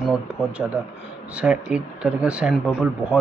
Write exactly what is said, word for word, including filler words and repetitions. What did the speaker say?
बहुत ज़्यादा एक तरह का सैंड बबल बहुत।